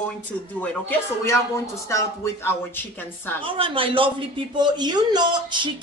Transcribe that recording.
Going to do it. Okay, so we are going to start with our chicken salad. All right, my lovely people, you know chicken.